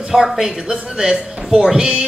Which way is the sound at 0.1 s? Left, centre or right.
Centre.